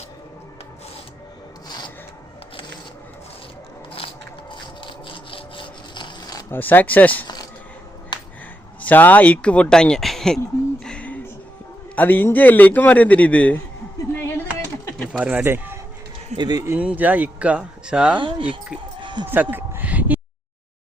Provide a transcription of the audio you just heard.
Success. Shah இக்கு போட்டாங்க. அது இஞ்சே இல்லை, இக்கு மாதிரியே தெரியுது. இங்க பாருங்க டே, இது இஞ்சா இக்கா? ஷா இக்கு சக்கு.